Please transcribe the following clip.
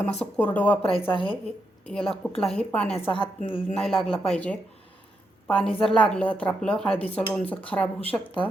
असं कोरडं वापरायचं आहे, याला कुठलाही पाण्याचा हात नाही लागला पाहिजे. पाणी जर लागलं तर आपलं हळदीचं लोणचं खराब होऊ शकतं.